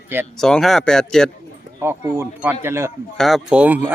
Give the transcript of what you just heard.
7 2587 พ่อคูณพรเจริญ ครับผม